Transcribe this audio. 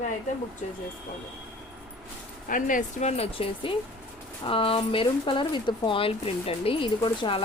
అయితే బుక్ చేసేసుకోండి. And next one వచ్చేసి maroon colour with foil print అండి. ఇది కూడా చాలా.